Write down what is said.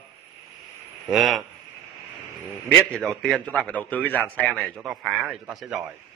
Biết thì đầu tiên chúng ta phải đầu tư cái dàn xe này, chúng ta phá thì chúng ta sẽ giỏi.